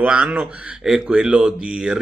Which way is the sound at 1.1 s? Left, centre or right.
Right.